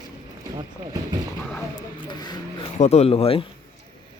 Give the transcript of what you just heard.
কত বললো ভাই?